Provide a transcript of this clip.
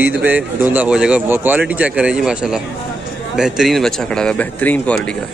ईद पे दोंदा हो जाएगा। वो क्वालिटी चेक करें जी, माशाल्लाह बेहतरीन बच्चा खड़ा हुआ है, बेहतरीन क्वालिटी का।